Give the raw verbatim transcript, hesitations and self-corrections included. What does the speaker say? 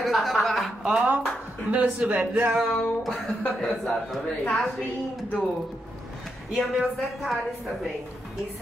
Ó, meu chuveirão. Exatamente. Tá lindo. E amei os detalhes também. Isso.